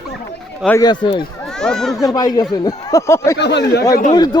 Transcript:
ওই গেছে, ওই পুরস্কার পাই গেছেন। ওই।